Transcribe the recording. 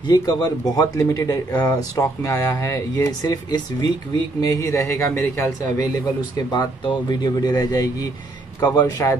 ये कवर बहुत limited stock में आया है, ये सिर्फ इस वीक में ही रहेगा मेरे ख्याल से अवेलेबल, उसके बाद तो वीडियो रह जाएगी। कवर शायद।